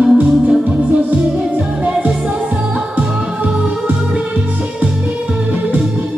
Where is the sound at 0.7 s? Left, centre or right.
Right.